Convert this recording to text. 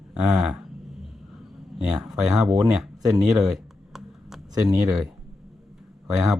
เนี่ยไฟ 5 โวลต์เนี่ยเส้นนี้เลย เส้นนี้เลย ไฟ 5